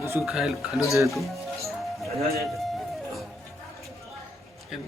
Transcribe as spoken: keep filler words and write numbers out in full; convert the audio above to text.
ওষুধ খাই খালো যেহেতু।